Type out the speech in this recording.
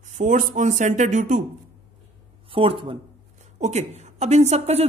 Force on centre due to fourth one. Okay, अब इन सब का जो